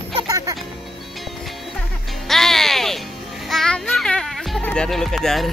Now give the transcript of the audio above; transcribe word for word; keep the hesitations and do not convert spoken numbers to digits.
Hey! Mama. Kejar dulu, kejar.